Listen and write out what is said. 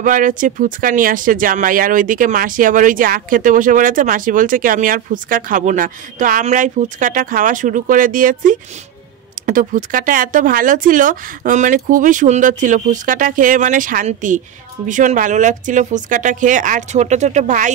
আবার হচ্ছে ফুচকা নিয়ে আসছে জামাই, আর ওইদিকে মাসি আবার ওই যে আখ খেতে বসে পড়েছে। মাসি বলছে কি আমি আর ফুচকা খাবো না। তো আমরা এই ফুচকাটা খাওয়া শুরু করে দিয়েছি। তো ফুচকাটা এত ভালো ছিল, মানে খুবই সুন্দর ছিল ফুচকাটা খেয়ে, মানে শান্তি, ভীষণ ভালো লাগছিল ফুচকাটা খেয়ে। আর ছোট ছোট ভাই।